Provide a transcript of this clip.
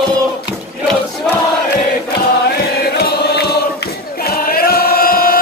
広島へ帰ろう帰ろう。